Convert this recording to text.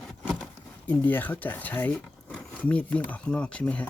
อินเดียเขาจะใช้ มีดวิ่งออกนอกใช่ไหมฮะ